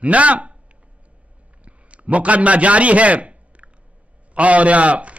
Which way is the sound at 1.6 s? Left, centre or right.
Right.